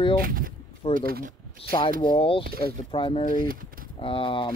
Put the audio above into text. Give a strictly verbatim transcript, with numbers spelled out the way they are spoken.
For the side walls as the primary um,